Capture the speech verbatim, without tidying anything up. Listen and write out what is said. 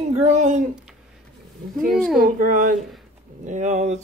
Grunt. Team Skull Grunt. You know, that's